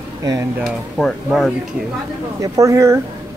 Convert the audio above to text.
And pork barbecue. Yeah, pork here.